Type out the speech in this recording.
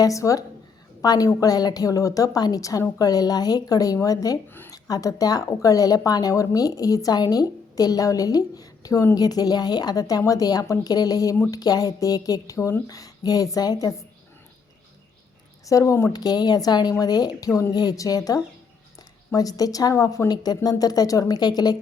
गॅसवर पाणी उकळायला ठेवलं होतं. पाणी छान उकळलेलं आहे कढईमध्ये. आता त्या उकळलेल्या पाण्यावर मी ही चाळणी तेल लावलेली ठेवून घेतलेली आहे. आता त्यामध्ये आपण केलेले हे मुटके आहेत ते एक एक ठेवून घ्यायचं आहे. त्या सर्व मुटके या चाळणीमध्ये ठेवून घ्यायचे आहेत, म्हणजे ते छान वाफून निघतात. नंतर त्याच्यावर मी काय केलं, एक